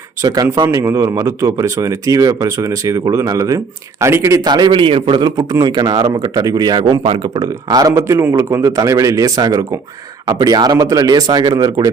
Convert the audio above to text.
So confirm நீங்கள் வந்து ஒரு மருத்துவ பரிசோதனை, தீவிர பரிசோதனை செய்து கொள்வது நல்லது. அடிக்கடி தலைவலி ஏற்படுதல் புற்றுநோய்க்கான ஆரம்ப கட்ட அறிகுறியாகவும் பார்க்கப்படுது. ஆரம்பத்தில் உங்களுக்கு வந்து தலைவலி லேசாக இருக்கும். அப்படி ஆரம்பத்தில் லேசாக இருந்திருக்கக்கூடிய